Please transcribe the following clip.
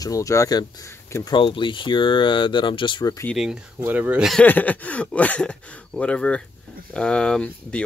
Original jack. I can probably hear that I'm just repeating whatever the